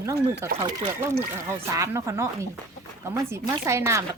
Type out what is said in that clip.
ลางมื้อก็ข้าวเปลือก ลางมื้อก็ข้าวสารเนาะค่ะเนาะ นี่ก็มาสิมาใส่น้ำแล้ว